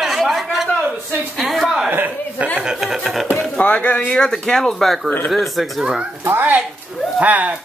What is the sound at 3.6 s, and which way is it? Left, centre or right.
Speech, left.